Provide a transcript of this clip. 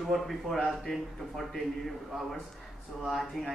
Work before as 10 to 14 hours, so I think.